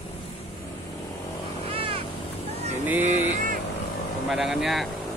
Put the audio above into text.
Ini pemandangannya.